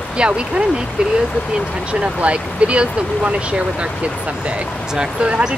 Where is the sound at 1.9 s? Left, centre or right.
Right.